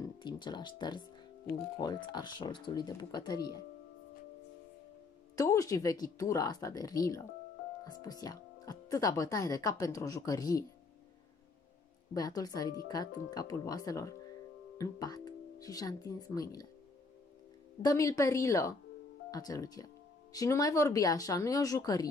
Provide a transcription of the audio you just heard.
În timp ce l-a șters cu un colț al șorțului de bucătărie. Tu și vechitura asta de rilă, a spus ea, atâta bătaie de cap pentru o jucărie. Băiatul s-a ridicat în capul oaselor în pat și și-a întins mâinile. Dă-mi-l pe rilă, a cerut el. Și nu mai vorbi așa, nu e o jucărie.